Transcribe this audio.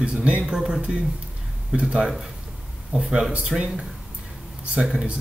Is a name property with a type of value string. Second is